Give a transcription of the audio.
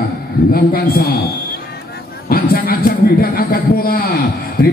Lakukan sub. Ancang-ancang Widat angkat bola.